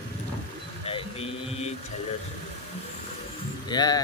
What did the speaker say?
Ya, ini jalur ya.